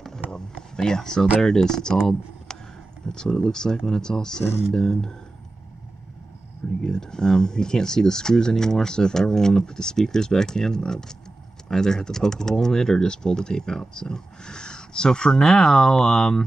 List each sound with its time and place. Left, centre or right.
0.0 s a sound: centre
1.4 s speech: centre
6.8 s speech: centre